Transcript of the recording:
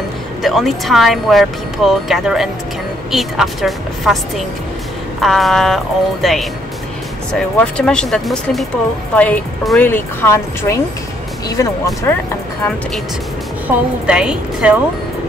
The only time where people gather and can eat after fasting all day. So worth to mention that Muslim people, they really can't drink even water and can't eat whole day till